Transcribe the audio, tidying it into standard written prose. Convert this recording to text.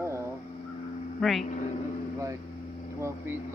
Right. And this is like 12 feet.